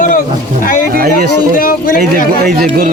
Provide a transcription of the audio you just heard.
এই যে গরু।